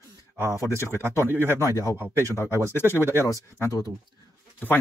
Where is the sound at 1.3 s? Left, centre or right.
Right.